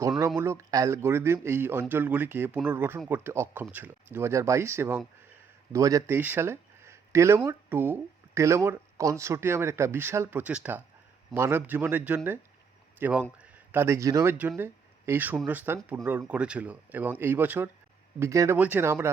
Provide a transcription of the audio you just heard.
গণনামূলক algorithm এই অঞ্চলগুলিকে পুনর্গঠন করতে অক্ষম ছিল। 2022 এবং 2023 সালে টেলোমর টু টেলোমর কনসোর্টিয়ামের একটা বিশাল প্রচেষ্টা মানব জীবনের জন্যে এবং তাদের জিনোমের জন্যে এই শূন্যস্থান পূরণ করেছিল। এবং এই বছর বিজ্ঞানীরা বলছেন আমরা